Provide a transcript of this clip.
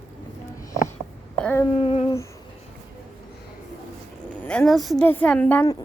Nasıl desem ben.